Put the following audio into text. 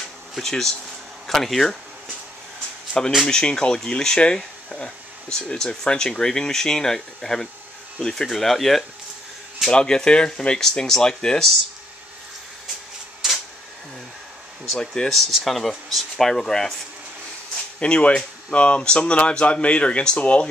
Which is kind of here. I have a new machine called a Guilloche. It's a French engraving machine. I haven't really figured it out yet, but I'll get there. It makes things like this. And things like this. It's kind of a spirograph. Anyway, some of the knives I've made are against the wall.